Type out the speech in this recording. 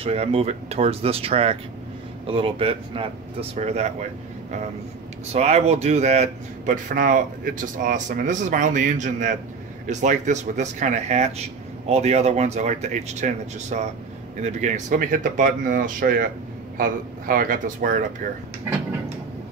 I move it towards this track a little bit, not this way or that way. So I will do that, but for now, it's just awesome. And this is my only engine that is like this with this kind of hatch. All the other ones are like the H10 that you saw in the beginning. So let me hit the button and I'll show you how I got this wired up here.